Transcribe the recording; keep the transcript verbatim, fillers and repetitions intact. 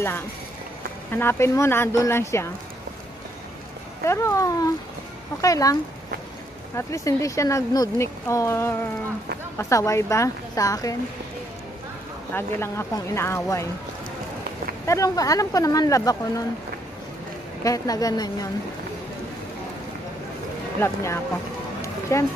Hanapin mo na andun lang siya. Pero, okay lang. At least hindi siya nagnudnik or pasaway ba sa akin. Lagi lang akong inaaway. Pero alam ko naman love ako nun. Kahit na ganun yun. Love niya ako. Siyempre.